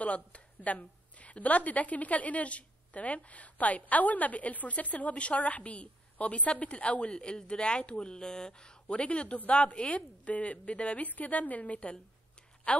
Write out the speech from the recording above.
Blood، دم. ال blood ده chemical energy، تمام. طيب أول ما ال forceps اللي هو بيشرح بيه، هو بيثبت الأول الدراعات ورجل الضفدعه بايه؟ بدبابيس كده من ال metal.